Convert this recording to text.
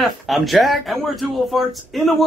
I'm Jack. And we're two old farts in the